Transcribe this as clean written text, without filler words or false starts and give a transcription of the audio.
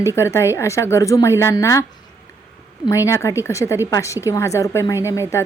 करत आहे. अशा गरजू महिलांना महिन्याकाठी कसे तरी 500 किंवा 1000 रुपये महिने मिळतात.